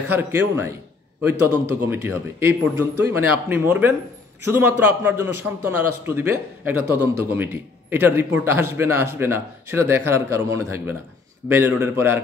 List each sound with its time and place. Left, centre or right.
0.1 s a man's voice: centre
1.9 s a man's voice: centre